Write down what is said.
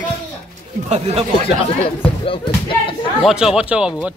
ବଚ ବଚ ବାବୁ, ବଚ।